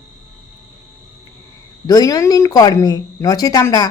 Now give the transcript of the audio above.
দৈনন্দিন কর্মে নচেত আমরা।